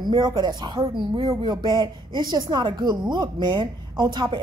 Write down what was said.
America that's hurting real, real bad. It's just not a good look, man. On top of